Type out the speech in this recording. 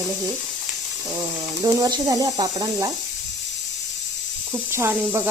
हे 2 वर्ष झाले या पापडांना. खूप छान आहे बघा.